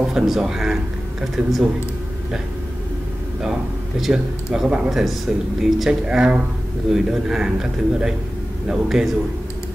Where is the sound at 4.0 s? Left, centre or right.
Centre.